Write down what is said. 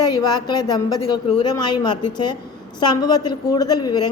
യുവാക്കളെ ദമ്പതികൾ ക്രൂരമായി മർദ്ദിച്ച സംഭവത്തിൽ കൂടുതൽ വിവരങ്ങൾ.